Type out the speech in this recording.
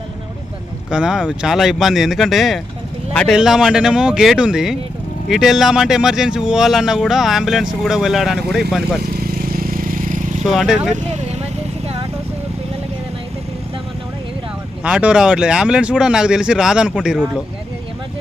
కూడా ఇబ్బంది అవుతుంది. కదా, చాలా ఇబ్బంది. ఎందుకంటే అటు వెళ్దామంటేనేమో గేట్ ఉంది, ఇటు వెళ్దామంటే ఎమర్జెన్సీ పోవాలన్నా కూడా అంబులెన్స్ కూడా వెళ్ళడానికి కూడా ఇబ్బంది పరిస్థితి. సో అంటే మీరు రావట్లేదు. ఎమర్జెన్సీకి ఆటోస్ పిల్లలకి ఏదైనా అయితే పిలుద్దామన్నా కూడా ఏవి రావట్లేదు. ఆటో రావట్లేదు, అంబులెన్స్ కూడా నాకు తెలిసి రాదనుకుంటే ఈ రూట్లో. అది ఎమర్జెన్సీ.